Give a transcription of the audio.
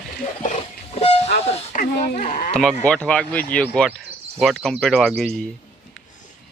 તમારે ગોઠ વાગવી જોઈએ, ગોઠ ગોઠ કમ્પ્લીટ વાગવી જોઈએ.